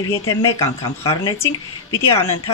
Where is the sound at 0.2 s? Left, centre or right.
Centre.